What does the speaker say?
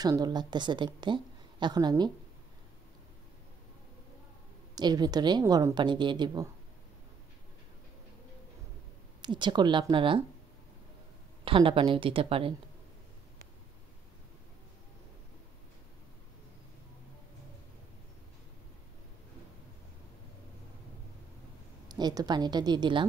সুন্দর লাগতেছে দেখতে। এখন আমি এর ভিতরে গরম পানি দিয়ে দিব। ইচ্ছা করলে আপনারা ঠান্ডা পানিও দিতে পারেন। এই তো পানিটা দিয়ে দিলাম।